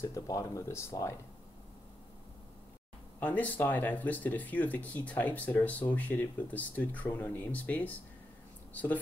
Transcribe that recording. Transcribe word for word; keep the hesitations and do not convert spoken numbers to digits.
At the bottom of the slide. On this slide, I've listed a few of the key types that are associated with the std chrono namespace. So the